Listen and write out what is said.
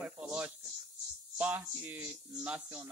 Ecológica, Parque Nacional.